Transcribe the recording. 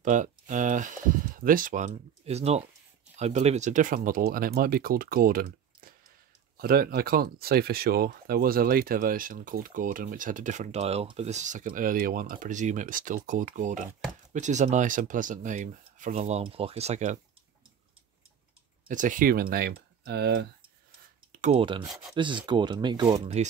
But this one is not, I believe it's a different model, and it might be called Gordon. I can't say for sure. There was a later version called Gordon, which had a different dial, but this is like an earlier one. I presume it was still called Gordon, which is a nice and pleasant name for an alarm clock. It's a human name. Gordon. This is Gordon. Meet Gordon. He's